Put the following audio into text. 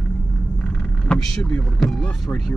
But we should be able to go left right here.